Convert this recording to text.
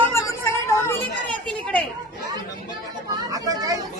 बघून सगळे डोंबिवलीकर येतील इकडे. आता काय?